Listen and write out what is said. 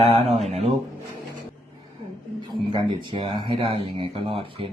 หน่อยนะลูก คุมการติดเชื้อให้ได้ยังไงก็รอดเคส